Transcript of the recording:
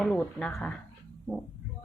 หลุดนะคะ